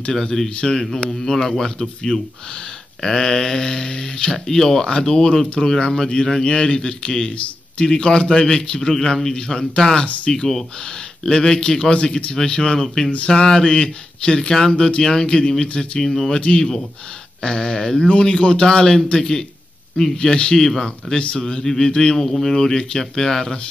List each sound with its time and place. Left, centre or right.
0.1 s speech: centre
16.0 s speech: centre
16.3 s speech: left; by 20.9 s centre
21.1 s speech: left
21.4 s speech: centre